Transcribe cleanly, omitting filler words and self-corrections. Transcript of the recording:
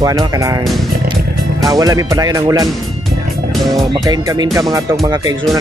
Ano kanang wala mi padayon ang ulan. So maka-income income mga atong mga kaigsunan.